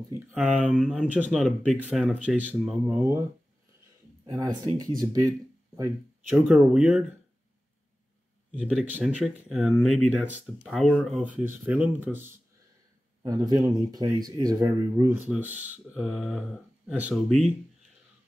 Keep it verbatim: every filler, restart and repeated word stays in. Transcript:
Um, I'm just not a big fan of Jason Momoa, and I think he's a bit like Joker weird. He's a bit eccentric, and maybe that's the power of his villain, because uh, the villain he plays is a very ruthless uh, S O B.